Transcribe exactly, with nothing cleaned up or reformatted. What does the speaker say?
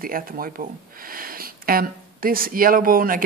The ethmoid bone. Um, this yellow bone again.